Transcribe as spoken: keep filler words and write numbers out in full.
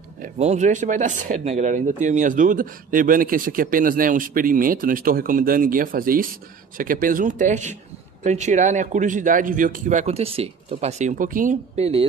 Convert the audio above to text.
É, vamos ver se vai dar certo, né, galera? Ainda tenho minhas dúvidas. Lembrando que isso aqui é apenas, né, um experimento, não estou recomendando ninguém a fazer isso. Isso aqui é apenas um teste pra gente tirar, né, a curiosidade e ver o que que vai acontecer. Então passei um pouquinho, beleza.